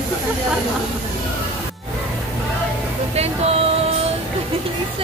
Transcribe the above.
Tengo.